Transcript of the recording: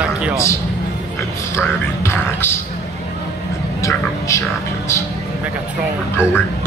Aqui, ó. And fanny packs and denim jackets. Megatron. Going.